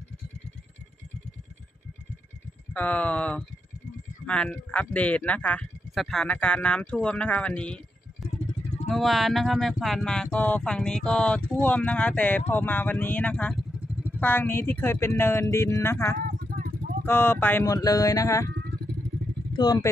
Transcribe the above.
ก็ มาอัปเดตนะคะ สถานการณ์น้ำท่วมนะคะ วันนี้ เมื่อวานนะคะแม่ควานมาก็ฝั่งนี้ก็ท่วมนะคะ แต่พอมาวันนี้นะคะ ฝั่งนี้ที่เคยเป็นเนินดินนะคะ ก็ไปหมดเลยนะคะ ท่วมเป็น